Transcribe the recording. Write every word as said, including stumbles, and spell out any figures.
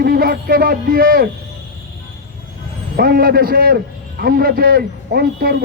বিভাগকে বাদ দিয়ে বাংলাদেশের আমরা যে অন্তর।